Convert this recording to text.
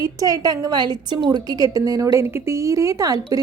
ടൈറ്റായിട്ട് അങ്ങ് വലിച്ച് മുറുക്കി കെട്ടുന്നതിനോട് എനിക്ക് തീരെ താല്പര്യം.